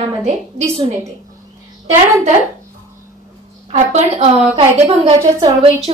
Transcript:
यामध्ये दिसून येते. त्यानंतर आपण कायदेभंगाच्या चळवळीची.